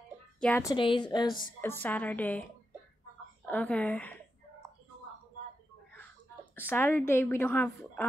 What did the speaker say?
Yeah, today is a Saturday. Okay. Saturday we don't have.